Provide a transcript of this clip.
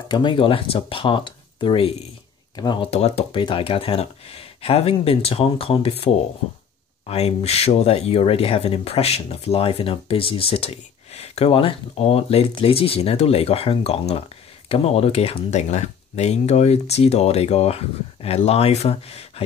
咁呢個咧就 Part 3，咁啊我讀一讀俾大家聽啦。Having been to Hong Kong before, I'm sure that you already have an impression of life in a busy city。佢話咧，你之前咧都嚟過香港噶啦，咁啊我都幾肯定咧，你應該知道我哋個life 啊係。